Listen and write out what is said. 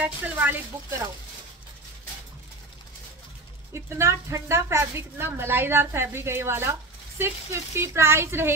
Axle वाले book कराओ। इतना ठंडा फैब्रिक, इतना मलाईदार फैब्रिक है ये वाला। 650 प्राइस रहे।